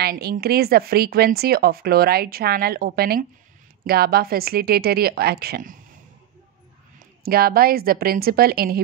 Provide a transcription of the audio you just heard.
And increase the frequency of chloride channel opening. GABA facilitatory action. GABA is the principal